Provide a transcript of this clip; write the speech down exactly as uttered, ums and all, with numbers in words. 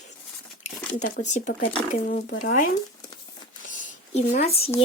Так, оці пакетики ми обираємо. І в нас є.